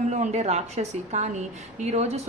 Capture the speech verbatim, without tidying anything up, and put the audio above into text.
ఉండే రాక్షసి. కానీ ఈరోజు.